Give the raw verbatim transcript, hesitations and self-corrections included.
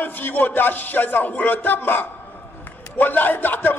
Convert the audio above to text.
Viigo daa shɛli zaŋ wuɣi o taba maa, wallahi daɣa.